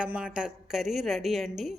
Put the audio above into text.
టమాటా curry ready అండి.